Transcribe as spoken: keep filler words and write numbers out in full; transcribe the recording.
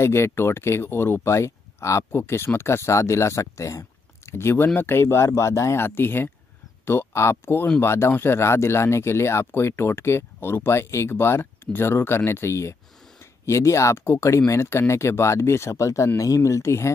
गए टोटके और उपाय आपको किस्मत का साथ दिला सकते हैं। जीवन में कई बार बाधाएं आती है, तो आपको उन बाधाओं से राह दिलाने के लिए आपको ये टोटके और उपाय एक बार ज़रूर करने चाहिए। यदि आपको कड़ी मेहनत करने के बाद भी सफलता नहीं मिलती है।